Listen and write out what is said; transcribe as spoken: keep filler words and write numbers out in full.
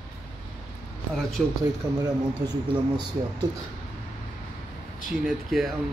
Araç yol kayıt kamera montaj uygulaması yaptık. G net G.